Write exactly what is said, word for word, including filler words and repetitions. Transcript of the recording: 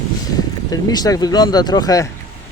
Ten miś tak wygląda trochę.